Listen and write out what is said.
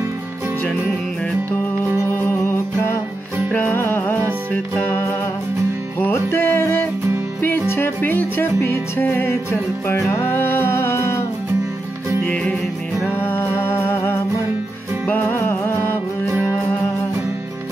जन्नतों का रास्ता। हो तेरे पीछे पीछे पीछे चल पड़ा ये मेरा मन बावरा।